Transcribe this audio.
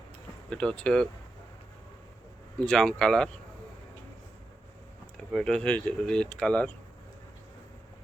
এটা হচ্ছে জাম কালার, তারপর এটা হচ্ছে রেড কালার।